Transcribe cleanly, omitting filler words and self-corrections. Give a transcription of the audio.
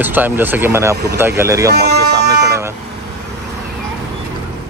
इस टाइम जैसे कि मैंने आपको बताया गैलेरिया मॉल के सामने खड़े हुए हैं।